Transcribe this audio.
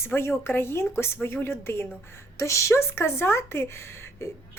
Свою українку, свою людину. То що сказати?